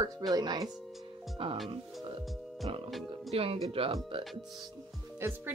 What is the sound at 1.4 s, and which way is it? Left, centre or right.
Speech, right.